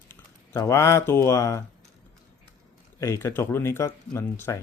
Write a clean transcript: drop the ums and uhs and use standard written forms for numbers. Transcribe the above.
แต่ว่าตัว ไอ้กระจกรุ่นนี้ก็มันใส่